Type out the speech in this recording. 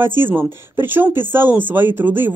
Причем писал он свои труды.